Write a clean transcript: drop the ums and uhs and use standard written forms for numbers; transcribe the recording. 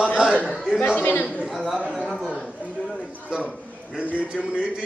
चलो गंगे जमुने।